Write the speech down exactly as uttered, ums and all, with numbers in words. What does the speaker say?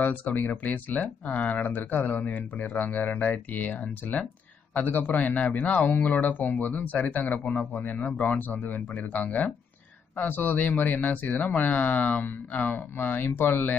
அப்படிங்கிற பிளேஸில் நடந்திருக்கு. அதில் வந்து வின் பண்ணிடுறாங்க ரெண்டாயிரத்தி அஞ்சில். அதுக்கப்புறம் என்ன அப்படின்னா அவங்களோட போகும்போது சரிதாங்கிற பொண்ணு அப்போ வந்து என்னென்னா பிரான்ஸ் வந்து வின் பண்ணியிருக்காங்க. ஸோ அதே மாதிரி என்ன செய்யுதுன்னா ம இம்பால்.